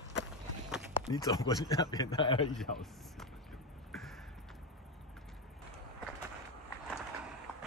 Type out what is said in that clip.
你走过去那边大概要1小时。